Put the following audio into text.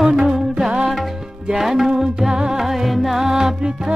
রাত যেন যায় না বৃথা।